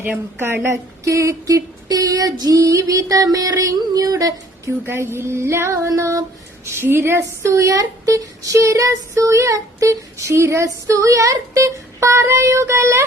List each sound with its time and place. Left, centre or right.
0.0 s speech: right
4.9 s child singing: right
6.7 s child singing: right
7.7 s child singing: right